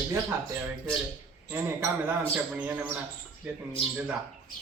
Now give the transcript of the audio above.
બેઠા છે હવે ઘરે. એને કામે જવાનું છે, પણ એને હમણાં 2-3 દિન રજા.